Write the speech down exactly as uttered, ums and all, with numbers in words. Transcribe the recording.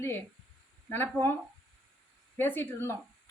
நினப்போம், பேசிகிட்டு இருந்தோம்.